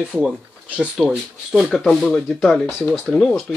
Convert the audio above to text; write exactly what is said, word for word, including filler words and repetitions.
iPhone шесть. Столько там было деталей и всего остального, что